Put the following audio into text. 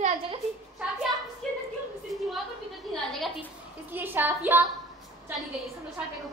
जगह थी। शाफिया आप उसके अंदर क्यों घुस रही थी? वहाँ पर भी तो इतनी जगह थी, इसलिए शाफिया चली गई। सब लोग शाफिया को।